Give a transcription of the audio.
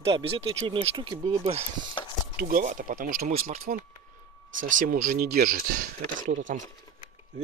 Да, без этой чудной штуки было бы туговато, потому что мой смартфон совсем уже не держит. Это кто-то там.